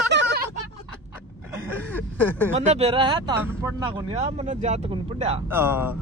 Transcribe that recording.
मन्ने बेरा है, तान पढ़ना कोनी आ, मन्ने जात कोनी पढ़ा। हाँ।